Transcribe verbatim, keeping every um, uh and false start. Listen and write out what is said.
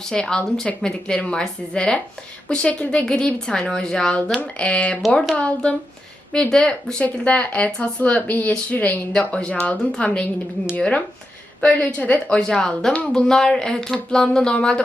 Bir şey aldım. Çekmediklerim var sizlere. Bu şekilde gri bir tane oje aldım. E, bordo aldım. Bir de bu şekilde e, tatlı bir yeşil renginde oje aldım. Tam rengini bilmiyorum. Böyle üç adet oje aldım. Bunlar e, toplamda normalde